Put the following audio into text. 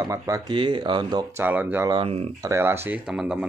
Selamat pagi untuk calon-calon relasi teman-teman.